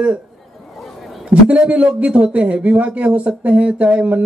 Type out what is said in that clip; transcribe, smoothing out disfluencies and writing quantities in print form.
जितने भी लोकगीत होते हैं, विवाह के हो सकते हैं, चाहे।